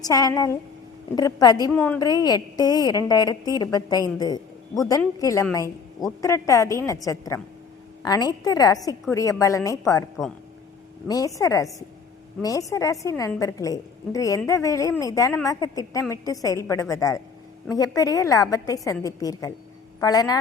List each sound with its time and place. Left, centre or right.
0.0 s a woman's voice: centre
11.1 s a woman's voice: centre